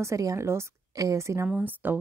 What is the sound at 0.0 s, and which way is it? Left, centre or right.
Speech, right.